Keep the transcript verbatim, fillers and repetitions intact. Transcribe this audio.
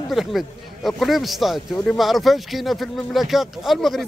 بن أحمد، إقليم سطات، واللي ما عرفهاش كاينه في المملكة المغربية.